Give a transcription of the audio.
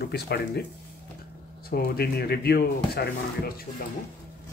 Rupees పడింది. So దీని review ఒకసారి మనం ఈరోజు చూద్దాము.